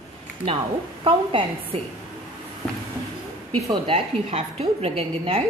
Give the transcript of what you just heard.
Now count and say. Before that, you have to recognize.